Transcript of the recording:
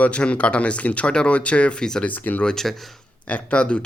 পাচ্ছেন কাটানা স্কিন 6টা রয়েছে, ফিচার স্কিন রয়েছে একটা, দুইটা।